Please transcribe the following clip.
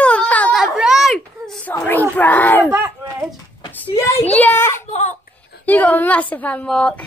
About that, bro. Sorry, bro. Back red. Yeah. You got a massive hand mark.